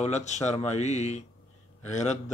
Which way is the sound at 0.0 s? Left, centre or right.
Left.